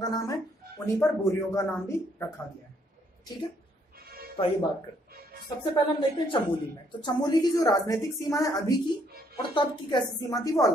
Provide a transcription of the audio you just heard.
का नाम है, उन्हीं पर बोलियों का नाम भी रखा गया है। ठीक है, तो आइए बात करते हैं। सबसे पहले हम देखते हैं चमोली में। तो चमोली की जो राजनीतिक सीमा है अभी की और तब की कैसी सीमा थी वो अलग।